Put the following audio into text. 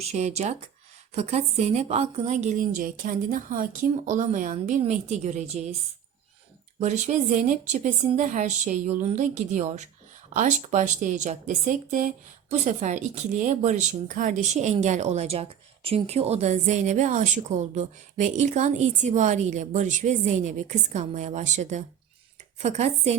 Yumuşayacak fakat Zeynep aklına gelince kendine hakim olamayan bir Mehdi göreceğiz. Barış ve Zeynep cephesinde her şey yolunda gidiyor. Aşk başlayacak desek de bu sefer ikiliye Barış'ın kardeşi engel olacak. Çünkü o da Zeynep'e aşık oldu ve ilk an itibariyle Barış ve Zeynep'i kıskanmaya başladı. Fakat Zeynep